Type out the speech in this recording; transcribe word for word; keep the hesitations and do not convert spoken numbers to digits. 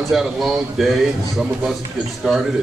Had a long day. Some of us get started.